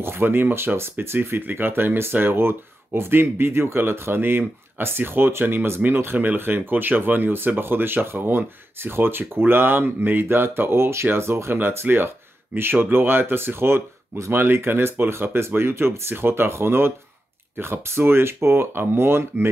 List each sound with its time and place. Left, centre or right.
0.0 s speech: right
11.5 s speech: right